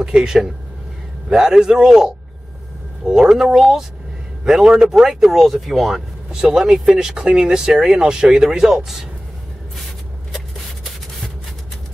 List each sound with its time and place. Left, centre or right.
0.0 s speech: centre